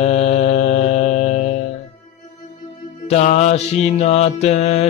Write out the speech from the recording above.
Taşîna te.